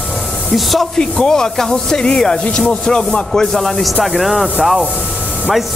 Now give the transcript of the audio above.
E só ficou a carroceria. A gente mostrou alguma coisa lá no Instagram e tal, mas